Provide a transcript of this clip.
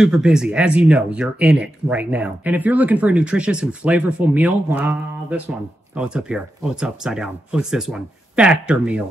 Super busy. As you know, you're in it right now. And if you're looking for a nutritious and flavorful meal, this one. Oh, it's up here. Oh, it's upside down. Oh, it's this one. Factor Meals.